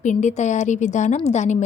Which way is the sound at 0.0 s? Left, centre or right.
Left.